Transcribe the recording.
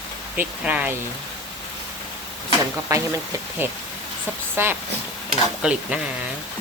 พริกไพร ผสมเข้าไปให้มันเผ็ดๆแซ่บๆกรุบกริบนะคะ